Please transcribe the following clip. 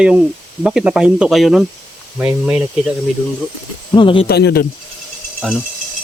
Yung bakit napahinto kayo nun? May nakita kami doon, bro. Ano nakita nyo doon? Ano?